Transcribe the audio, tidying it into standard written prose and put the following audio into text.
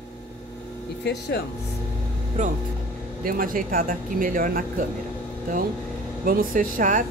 E fechamos. Pronto. Dei uma ajeitada aqui melhor na câmera. Então, vamos fechar.